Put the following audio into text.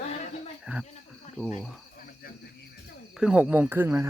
นะครับ ดู เพิ่ง6 โมงครึ่งนะครับ